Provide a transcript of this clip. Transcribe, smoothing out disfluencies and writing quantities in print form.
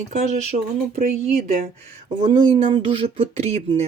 І каже, що воно приїде, воно і нам дуже потрібне.